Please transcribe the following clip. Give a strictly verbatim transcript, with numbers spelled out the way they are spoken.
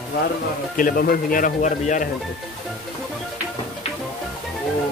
Bárbaro. Aquí les vamos a enseñar a jugar billar, gente.